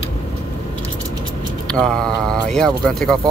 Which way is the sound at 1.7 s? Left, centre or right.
Centre.